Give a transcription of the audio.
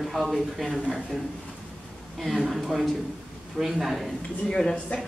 Probably Korean American, and I'm going to bring that in. So you're gonna.